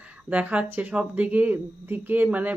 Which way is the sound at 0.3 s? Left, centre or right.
Centre.